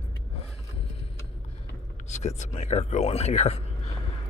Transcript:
Let's get some air going here.